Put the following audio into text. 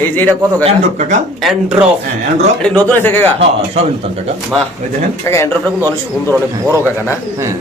এই যে এটা কত কাকা? অ্যান্ড্রপ কাকা। অ্যান্ড্রপ। হ্যাঁ, অ্যান্ড্রপ। এটা নতুন আছে কাকা? হ্যাঁ, সবই নতুন কাকা। মা। ওই দেখেন। কাকা, অ্যান্ড্রপটা কিন্তু অনেক সুন্দর, অনেক বড় কাকা না? হ্যাঁ।